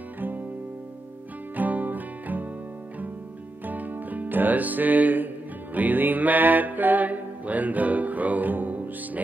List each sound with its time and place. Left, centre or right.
1.6 s music: right
3.6 s music: right